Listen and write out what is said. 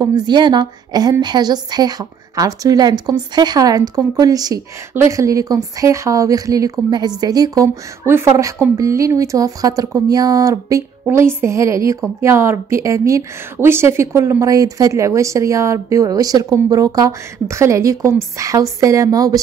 مزيانه، اهم حاجة الصحيحة. عرفتوا الا عندكم الصحيحة راه عندكم كل شيء. الله يخلي لكم الصحيحة ويخلي لكم ما عز عليكم ويفرحكم باللي نويتوها في خاطركم يا ربي، والله يسهل عليكم يا ربي امين، ويشافي كل مريض في هاد العواشر يا ربي، وعواشركم مبروكه، دخل عليكم بالصحة والسلامة. وباش.